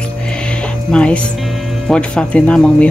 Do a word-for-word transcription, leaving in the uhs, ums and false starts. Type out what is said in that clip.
Mas pode fazer na mão mesmo.